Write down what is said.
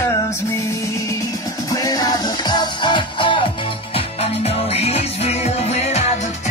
Loves me. When I look up, up, up, I know he's real. When I look